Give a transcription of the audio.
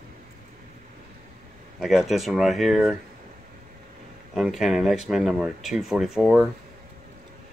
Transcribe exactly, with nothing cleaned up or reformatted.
I got this one right here, Uncanny X-Men number two forty-four.